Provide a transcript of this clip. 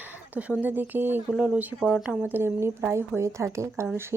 তো সন্ধ্যের দিকে এগুলো লুচি পরোটা আমাদের এমনি প্রায় হয়ে থাকে, কারণ।